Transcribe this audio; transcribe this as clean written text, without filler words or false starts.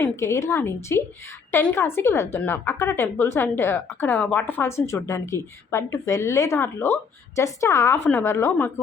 మేము కేరళ నుంచి టెన్కాసికి వెళ్తున్నాం. అక్కడ టెంపుల్స్ అండ్ అక్కడ వాటర్ ఫాల్స్ని చూడడానికి. బట్ వెళ్ళే దారిలో just half an అవర్లో మాకు.